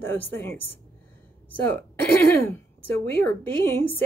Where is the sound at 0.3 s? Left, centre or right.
Centre.